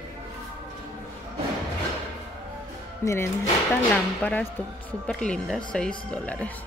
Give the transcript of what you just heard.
Miren, esta lámpara está súper linda, $6.